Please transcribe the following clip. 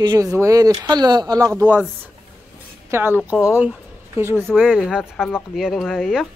كيجيو زوينين بحال l'ardoise كيعلقوهم، كيجيو زوينين. هاد التحلق ديالهم ها هي.